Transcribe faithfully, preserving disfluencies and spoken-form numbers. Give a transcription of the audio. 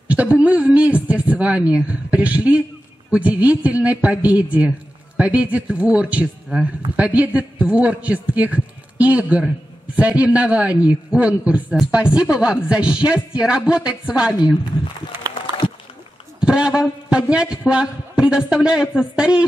Чтобы мы вместе с вами пришли к удивительной победе, победе творчества, победе творческих игр, соревнований, конкурсов. Спасибо вам за счастье работать с вами. Право поднять флаг предоставляется старейшему.